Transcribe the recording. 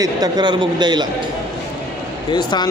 तक्रार बुक द्यायला. हे स्थान.